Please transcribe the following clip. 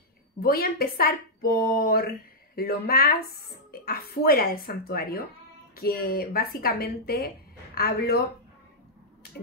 Voy a empezar por lo más afuera del santuario, que básicamente hablo